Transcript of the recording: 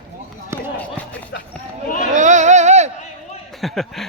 เฮ้ยเฮ้ยเฮ้ย